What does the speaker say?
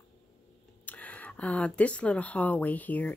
This little hallway here